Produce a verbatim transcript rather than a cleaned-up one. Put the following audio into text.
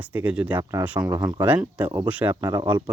থেকে যদি আপনারা সংগ্রহণ করেন, তো অবশ্যই আপনারা অল্প।